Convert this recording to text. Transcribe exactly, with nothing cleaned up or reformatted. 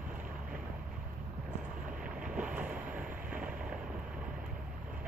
(no speech)